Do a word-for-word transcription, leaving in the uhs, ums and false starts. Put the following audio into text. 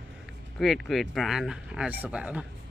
Great, great brand as well.